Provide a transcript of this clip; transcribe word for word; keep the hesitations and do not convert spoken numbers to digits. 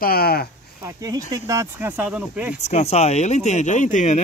Aqui a gente tem que dar uma descansada no peixe. Descansar, ele entende, ele entende, né?